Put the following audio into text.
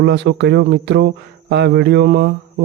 ખુલાસો કર્યો. મિત્રો, આ વિડીયોમાં.